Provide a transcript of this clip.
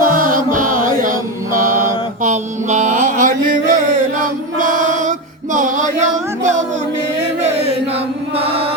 మాయమ్మ, అమ్మ అలివేలమ్మ మాయమ్మవు నీవేనమ్మా.